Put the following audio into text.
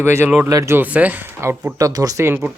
এই যে load light জ্বলছে, আউটপুটটা ধরছে, ইনপুট।